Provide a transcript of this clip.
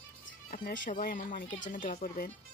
আপনারা সবাই আমার মানিকের জন্য দোয়া করবেন।